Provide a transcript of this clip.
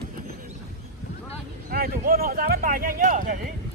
Hai thủ môn họ ra bắt bài nhanh nhá. Để ý.